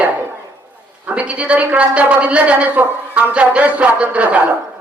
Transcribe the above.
आहे. आम्ही कितीतरी क्रांत्या बघितल्या ज्याने आमचा देश स्वातंत्र्य झाला.